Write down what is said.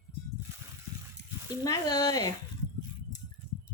อิ่มมากเลย